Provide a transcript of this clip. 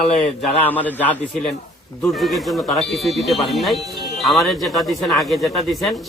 যারা আমাদের যা দিছিলেন দুর্যোগের জন্য তারা কিছুই দিতে পারেন নাই। আমাদের যেটা দিছেন, আগে যেটা দিছেন।